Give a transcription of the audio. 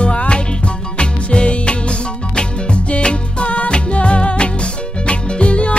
I keep changing partners till you're